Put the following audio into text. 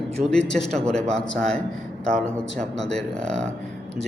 যদি চেষ্টা করে বা চায় তাহলে হচ্ছে আপনাদের যে।